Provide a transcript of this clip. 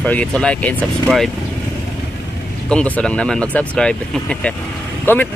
Forget to like and subscribe. Kung gusto lang naman mag-subscribe. Comment.